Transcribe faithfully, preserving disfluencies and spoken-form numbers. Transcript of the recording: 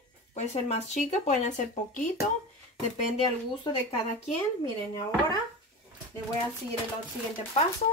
Puede ser más chica, pueden hacer poquito, depende al gusto de cada quien. Miren, ahora le voy a seguir el siguiente paso.